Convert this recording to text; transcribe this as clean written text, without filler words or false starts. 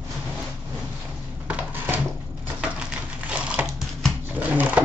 Starting with